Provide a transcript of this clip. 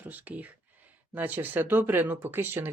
Трошки їх, наче все добре, ну поки що не.